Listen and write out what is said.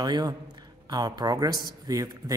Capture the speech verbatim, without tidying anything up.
You our progress with the